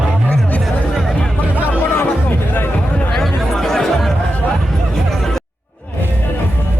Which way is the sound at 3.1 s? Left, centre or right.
Centre.